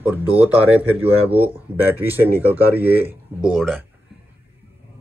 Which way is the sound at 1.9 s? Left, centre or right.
Centre.